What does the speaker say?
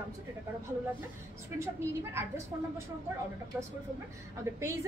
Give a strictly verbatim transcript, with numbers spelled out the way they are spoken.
এটা কারো ভালো লাগলে স্ক্রিনশট নিয়ে নেবেন, address, phone number সহ করে অর্ডারটা প্লেস করে ফেলবেন আমাদের পেজে।